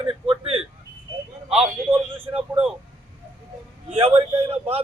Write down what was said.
కొట్టి ఆ ఫోటోలు చూసినప్పుడు ఎవరికైనా బాధ.